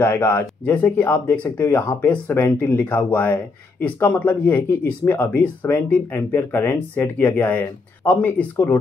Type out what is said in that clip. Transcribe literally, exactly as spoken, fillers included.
जाएगा। जैसे कि आप देख सकते हो यहाँ पे सेवनटीन लिखा हुआ है, इसका मतलब ये है कि इसमें अभी seventeen ampere current set किया गया है। अब मैं इसको।